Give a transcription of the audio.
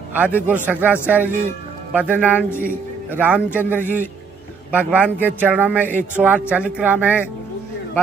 आदि गुरु शंकराचार्य जी, बद्रीनारायण जी, रामचंद्र जी भगवान के चरणों में 108 शालिग्राम है।